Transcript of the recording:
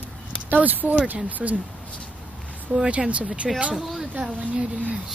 That was 4 attempts, wasn't it? 4 attempts of a trick shot. I'll hold it there when you're doing it.